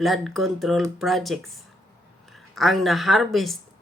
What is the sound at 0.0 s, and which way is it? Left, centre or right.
Speech, centre.